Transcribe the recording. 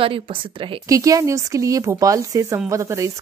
उपस्थित रहे। KKR news के लिए भोपाल से संवाददाता रईस।